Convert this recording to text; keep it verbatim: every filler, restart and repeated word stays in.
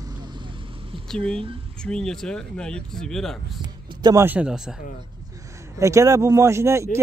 Ikki ming, uch minggacha yetkazib beramiz. Bitta mashinada olsa. Ha. Akalar, bu mashina ikki.